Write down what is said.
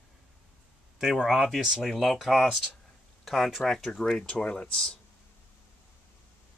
They were obviously low-cost, contractor-grade toilets.